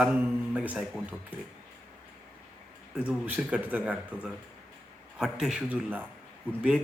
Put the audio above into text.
ಸಣ್ಣಗೆ ಸಾಯ್ಕೊಂತ ಹೋಗ್ತೀರಿ. ಇದು ಉಸಿರು ಕಟ್ಟಿದಂಗೆ ಆಗ್ತದೆ, ಹೊಟ್ಟೆ ಹಸಿವುದಿಲ್ಲ, ಉಣ್ಬೇಕು.